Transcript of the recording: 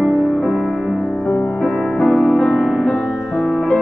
(no speech)